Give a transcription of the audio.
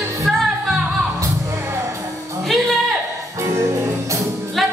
Inside my heart. He lives. Let